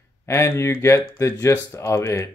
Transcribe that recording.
And you get the gist of it.